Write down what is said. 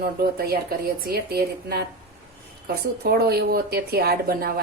ડો તૈયાર કરીએ છીએ તે રીતના કરશું. થોડો એવો તેથી હાર્ડ બનાવવા.